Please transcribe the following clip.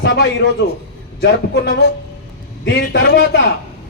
సభ ఈరోజు జరుపుకున్నాము. దీని తర్వాత